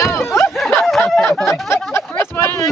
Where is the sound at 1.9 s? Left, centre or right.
Left.